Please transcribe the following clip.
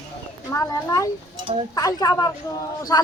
মানে নাই, কালকে আবার।